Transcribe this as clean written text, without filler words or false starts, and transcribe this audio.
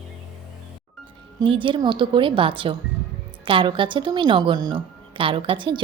নিজের মতো করে বাঁচো। কারো কাছে তুমি নগণ্য, কারো কাছে।